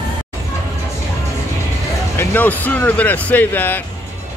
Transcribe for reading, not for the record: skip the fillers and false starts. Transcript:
And no sooner than I say that,